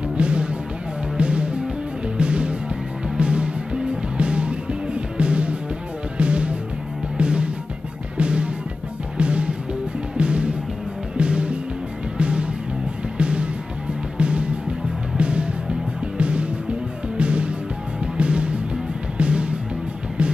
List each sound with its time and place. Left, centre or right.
0.2 s music: right